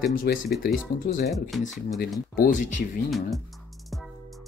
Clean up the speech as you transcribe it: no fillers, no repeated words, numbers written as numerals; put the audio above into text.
Temos o USB 3.0 aqui nesse modelinho positivinho, né?